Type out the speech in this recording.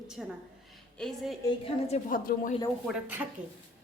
দিচ্ছে না। এই যে এইখানে যে ভদ্র মহিলা উপরে থাকে।